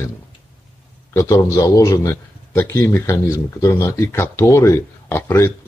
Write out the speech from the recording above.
В котором заложены такие механизмы, которые, а Фрейд